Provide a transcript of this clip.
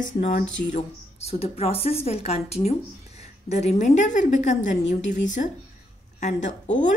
Is not 0. So the process will continue. The remainder will become the new divisor and the old